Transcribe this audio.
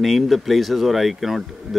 Name the places or I cannot.